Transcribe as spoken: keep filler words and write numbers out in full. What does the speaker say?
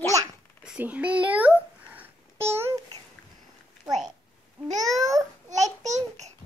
Yeah. Sí. Blue, pink, wait, blue, light pink.